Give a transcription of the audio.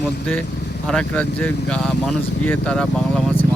মধ্যে আর এক রাজ্যের মানুষ গিয়ে তারা বাংলাভাষী।